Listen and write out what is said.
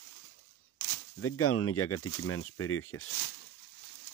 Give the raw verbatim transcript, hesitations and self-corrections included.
Δεν κάνουν για κατοικημένες περιοχές.